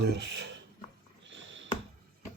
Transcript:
Alıyoruz.